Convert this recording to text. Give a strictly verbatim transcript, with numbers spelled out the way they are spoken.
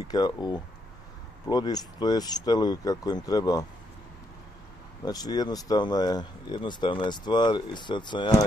U plodištu, to jest šteluju kako im treba. Znači jednostavna je, jednostavna je stvar i sad sam ja.